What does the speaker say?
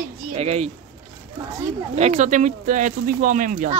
Pega aí. É que só tem muito. É tudo igual mesmo, viado.